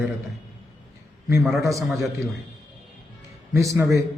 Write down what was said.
कार्यरत आहे. मी मराठा समाजातील आहे. मीच नव्हे.